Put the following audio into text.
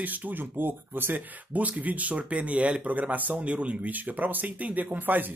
Estude um pouco, que você busque vídeos sobre PNL, programação neurolinguística, para você entender como faz isso.